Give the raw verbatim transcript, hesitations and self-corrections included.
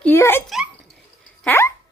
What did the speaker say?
কি হয়েছে? হ্যাঁ।